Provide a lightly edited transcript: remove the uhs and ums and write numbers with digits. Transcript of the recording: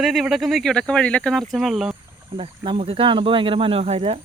അതായത് ഇവിടെയൊക്കെ നോക്കി, ഇവിടെയൊക്കെ വഴിയിലൊക്കെ നിറച്ച വെള്ളം കണ്ടോ? നമുക്ക് കാണുമ്പോൾ ഭയങ്കര മനോഹര.